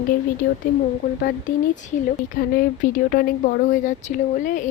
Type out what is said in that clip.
আগের ভিডিওতে মঙ্গলবার দিনই ছিল, এখানে ভিডিওটা অনেক বড় হয়ে যাচ্ছিল বলে।